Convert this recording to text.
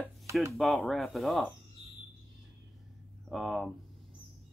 Should about wrap it up.